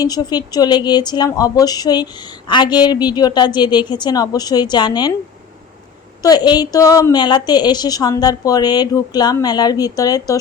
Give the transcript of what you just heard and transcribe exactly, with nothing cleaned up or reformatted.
তিনশো ফিট চলে গিয়েছিলাম। অবশ্যই আগের ভিডিওটা যে দেখেছেন অবশ্যই জানেন। তো এই তো মেলাতে এসে সন্ধ্যার পরে ঢুকলাম মেলার ভিতরে। তো।